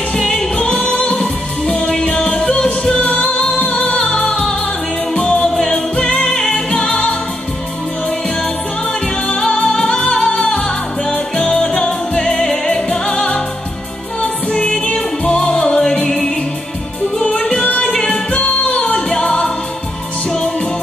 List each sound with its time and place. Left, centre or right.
0.2 s music: centre
0.6 s music: left
3.6 s music: left
4.3 s music: centre
9.3 s music: left